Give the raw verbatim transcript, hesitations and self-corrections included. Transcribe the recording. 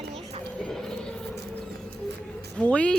อันนี้ค่ะ หุย